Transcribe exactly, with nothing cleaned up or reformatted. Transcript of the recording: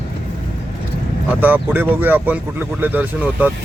आता पुढे बघूया आपण कुठले कुठले दर्शन होतात.